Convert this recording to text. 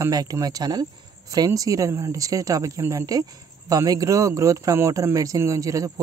Welcome back to my channel. Friends, ఈరోజు మనం discuss topic ఏంటంటే వమిగ్రో growth promoter medicine గురించి ఈరోజు.